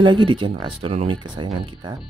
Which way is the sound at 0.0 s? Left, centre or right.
Centre.